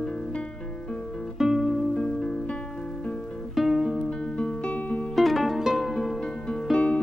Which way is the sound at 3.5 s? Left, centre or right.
Centre.